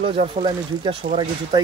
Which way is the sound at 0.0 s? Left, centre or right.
Right.